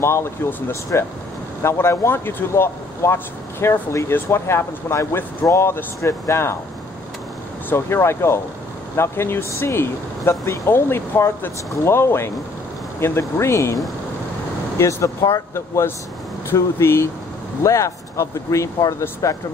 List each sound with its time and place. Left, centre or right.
0.0 s speech: left
0.5 s speech: left
1.6 s speech: left
7.7 s speech: left
14.8 s speech: left